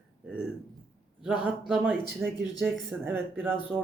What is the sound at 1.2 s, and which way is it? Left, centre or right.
Speech, centre.